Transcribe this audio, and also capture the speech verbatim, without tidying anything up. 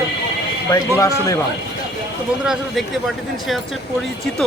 বাইকগুলো আসলেই ভালো। তো বন্ধুরা, আসলে দেখতে পাচ্ছেন সে হচ্ছে পরিচিত।